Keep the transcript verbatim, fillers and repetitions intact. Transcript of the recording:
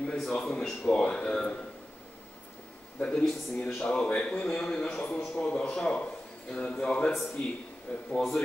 Iz osnovne škole. Dakle, ništa se nije dešavalo vekovima i onda je u našu osnovnu školu došao beogradski pozorišni.